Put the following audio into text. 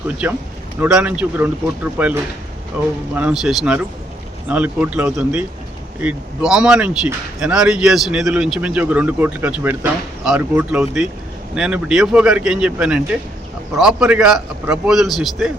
వచ్చాం. నుడా నుంచి ఒక 2 కోట్ల రూపాయలు అనౌన్స్ చేసినారు, 4 కోట్లు అవుతుంది. ఈ డ్వామా నుంచి ఎన్ఆర్ఈజిఎస్ నిధులు ఇంచుమించు ఒక 2 కోట్లు ఖర్చు పెడతాం, 6 కోట్లు అవుద్ది. నేను ఇప్పుడు డిఎఫ్ఓ గారికి ఏం చెప్పానంటే ప్రాపర్గా ప్రపోజల్స్ ఇస్తే